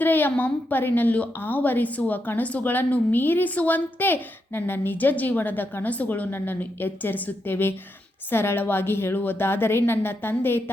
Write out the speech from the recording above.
ನಿದ್ರೆಯ ಮಂಪರಿನಲ್ಲೂ ಆವರಿಸುವ ಕನಸುಗಳನ್ನು ಮೀರಿಸುವಂತೆ ನನ್ನ ನಿಜ ಜೀವನದ ಕನಸುಗಳು ನನ್ನನ್ನು ಎಚ್ಚರಿಸುತ್ತವೆ. ಸರಳವಾಗಿ ಹೇಳುವುದಾದರೆ, ನನ್ನ ತಂದೆ.